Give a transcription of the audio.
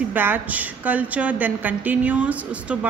Batch culture, then continuous. اس توں۔